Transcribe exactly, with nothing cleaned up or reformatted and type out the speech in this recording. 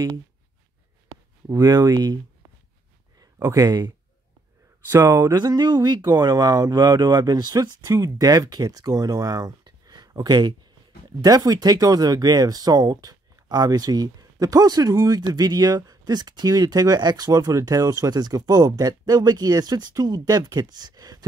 Really? Okay. So, there's a new leak going around. Well, there have been Switch two dev kits going around. Okay. Definitely take those with a grain of salt, obviously. The person who leaked the video discontinued the Tegra X one for Nintendo Switch has confirmed that they're making a Switch two dev kits.